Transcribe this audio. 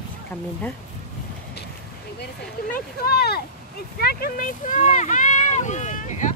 Kami na. Wait a second. My foot! It's stuck in my foot! Ow!